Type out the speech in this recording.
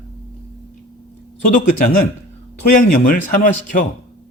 소독끝장은 토양염을 산화시켜